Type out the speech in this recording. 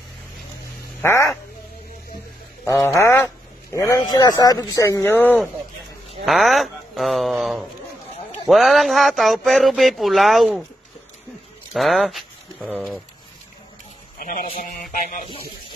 Ha? Oh, ha? Yan ang sinasabi ko sa inyo. Ha? Oh. Wala lang hataw, pero may pulaw. Ha? Oh. Ano oras ang timer?